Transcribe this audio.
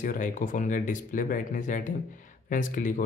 Your iQOO phone, get display brightness setting. Friends, click.